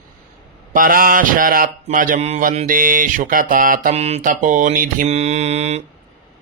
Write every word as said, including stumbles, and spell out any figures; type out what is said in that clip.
ಪರಾಶರಾತ್ಮಜಂ Vande ಶುಕತಾತಂ ತಪೋನಿಧಿಂ.